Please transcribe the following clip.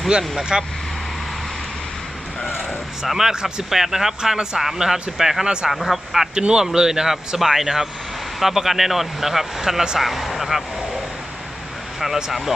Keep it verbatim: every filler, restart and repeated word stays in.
เพื่อนนะครับ อ่าสามารถขับ สิบแปด นะครับ ข้างละ สาม นะครับ สิบแปด ข้างละ สาม นะครับอัดจนน่วมเลยนะครับ สบายนะครับ รับประกันแน่นอนนะครับท่านละ สาม นะครับ ข้างละ สาม ดอก